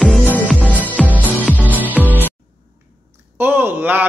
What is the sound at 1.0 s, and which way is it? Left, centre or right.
Music, right.